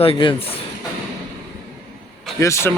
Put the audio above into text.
Tak więc jeszcze.